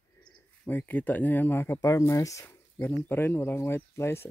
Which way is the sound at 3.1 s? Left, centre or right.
Left.